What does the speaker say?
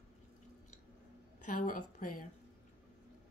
Power of prayer.